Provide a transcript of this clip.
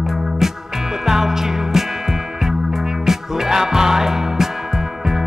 Without you, who am I?